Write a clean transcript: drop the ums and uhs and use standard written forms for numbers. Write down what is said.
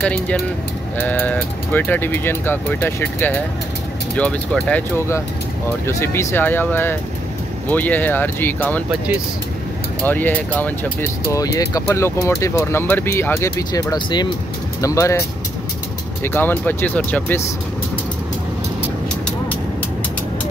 Engine Quetta division का Quetta shit का है जो अब इसको अटैच होगा, और जो सिबी से आया हुआ है वो ये है RG 5125 और ये है 5126। तो ये कपल लोकोमोटिव और नंबर भी आगे पीछे बड़ा सेम नंबर है, 5125 और 26।